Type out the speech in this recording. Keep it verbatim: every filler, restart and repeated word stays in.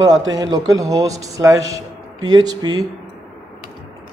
आते हैं local host slash P H P.